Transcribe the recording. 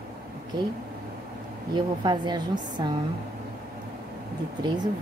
Ok? E eu vou fazer a junção de 3